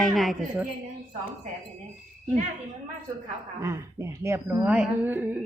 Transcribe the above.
ง่ายที่สุด เพียงนึง200,000เนี่ยหน้าที่มันมาสุดขาว เนี่ยเรียบร้อย อืม